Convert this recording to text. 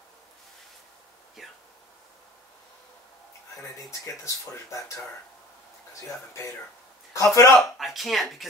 Yeah. I'm gonna need to get this footage back to her, because you haven't paid her. Cough it up! I can't because.